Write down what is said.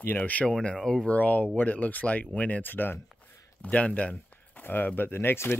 showing an overall what it looks like when it's done. Done, done. But the next video.